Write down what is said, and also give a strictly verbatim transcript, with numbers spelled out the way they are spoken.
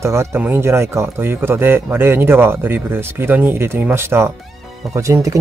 があってもいいんじゃないかということで、まあ、例にではドリブル、スピードに入れてみました。まあ、個人的